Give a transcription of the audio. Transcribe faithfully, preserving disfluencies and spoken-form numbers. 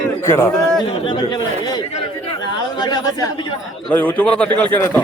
യൂട്യൂബറെ തട്ടി കളിക്കാൻ കേട്ടോ.